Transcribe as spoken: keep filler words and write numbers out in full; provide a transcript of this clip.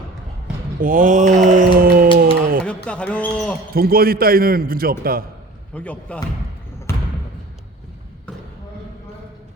오. 가볍다, 가벼워. 동건이 따위는 문제 없다. 벽이 없다.